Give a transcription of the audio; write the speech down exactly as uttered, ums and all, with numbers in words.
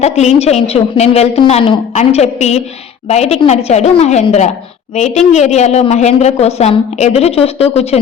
Clean చేయించు, నేను వెళ్తున్నాను అని చెప్పి బయటికి నడిచాడు మహేంద్ర. వెయిటింగ్ ఏరియాలో మహేంద్ర కోసం ఎదురు చూస్తూ కూర్చుంది.